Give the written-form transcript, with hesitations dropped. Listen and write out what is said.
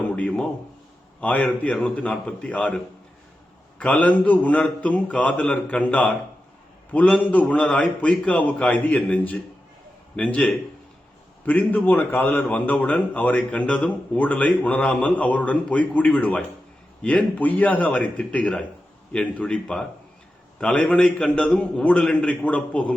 முடியுமோ? 1246. கலந்து உணர்த்தும் காதலர் கண்டார் புலந்து உணராய் பொய்க்காவு காய்தி என் நெஞ்சு. நெஞ்சே, பிரிந்து போன காதலர் வந்தவுடன் அவரை கண்டதும் ஊடலை உணராமல் அவருடன் போய் கூடிவிடுவாய். ஏன் பொய்யாக அவரை திட்டுகிறாய்? என் துடிப்பா. தலைவனை கண்டதும் ஊடலின்றி கூட போகும்.